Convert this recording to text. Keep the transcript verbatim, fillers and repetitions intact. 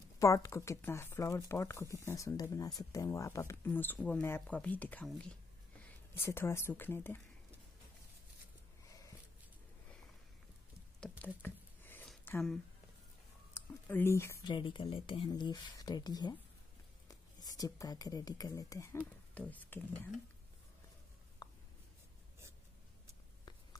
Pot को कितना, flower pot को कितना सुंदर बना सकते हैं वो आप वो मैं आपको अभी दिखाऊंगी। इसे थोड़ा सूखने दें, तब तक हम लीफ रेडी कर लेते हैं। लीफ रेडी है, इसे चिपका के रेडी कर लेते हैं। तो इसके लिए हम।